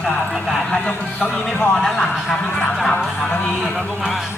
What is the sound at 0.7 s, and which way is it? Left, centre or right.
Speech, centre.